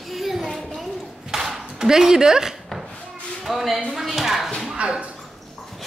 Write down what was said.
Ben je er? Oh nee, doe maar niet aan. Doe maar uit.